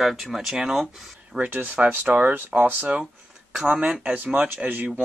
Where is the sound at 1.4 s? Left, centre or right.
Right.